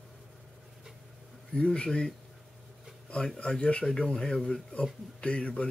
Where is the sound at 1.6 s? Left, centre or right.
Left.